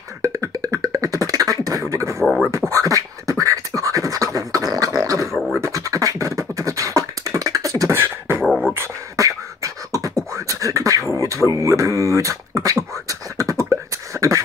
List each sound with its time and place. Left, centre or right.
0.2 s beatboxing: right
5.3 s beatboxing: centre
5.6 s beatboxing: right
7.9 s beatboxing: right
8.5 s beatboxing: centre
9.1 s beatboxing: right
11.1 s a sound: right
12.6 s beatboxing: right